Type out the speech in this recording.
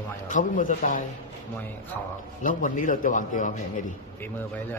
เขาเป็นมวยสไตล์ มวยเข่าครับ แล้ววันนี้เราจะวางเกมวางแผนไงดี ฝีมือไปเรื่อย